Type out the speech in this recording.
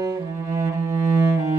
(no speech)